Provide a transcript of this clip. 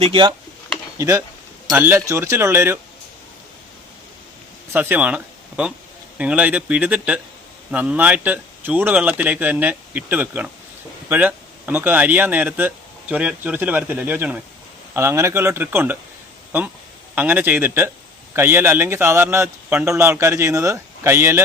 ശ്രദ്ധിക്കുക, ഇത് നല്ല ചൊറിച്ചിലുള്ളൊരു സസ്യമാണ്. അപ്പം നിങ്ങൾ ഇത് പിഴുതിട്ട് നന്നായിട്ട് ചൂടുവെള്ളത്തിലേക്ക് തന്നെ ഇട്ട് വെക്കണം. ഇപ്പോൾ നമുക്ക് അരിയാൻ നേരത്ത് ചൊറിച്ചിൽ വരത്തില്ല അല്ലയോ ചേട്ടമേ? അതങ്ങനെയൊക്കെയുള്ള ട്രിക്കുണ്ട്. അപ്പം അങ്ങനെ ചെയ്തിട്ട് കയ്യിൽ, അല്ലെങ്കിൽ സാധാരണ പണ്ടുള്ള ആൾക്കാർ ചെയ്യുന്നത് കയ്യിൽ.